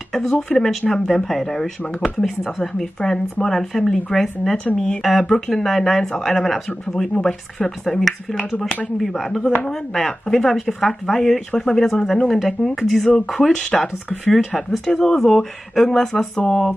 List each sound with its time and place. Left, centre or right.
0.5 s speech: centre
2.1 s speech: centre
2.6 s speech: centre
7.2 s speech: centre
7.8 s speech: centre
14.2 s speech: centre
14.9 s speech: centre